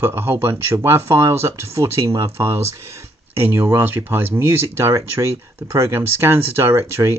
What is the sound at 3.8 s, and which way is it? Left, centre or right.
Speech, right.